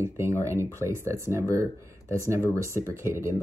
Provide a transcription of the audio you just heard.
Anything or any place that's never reciprocated in.